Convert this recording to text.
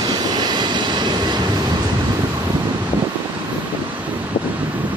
(no speech)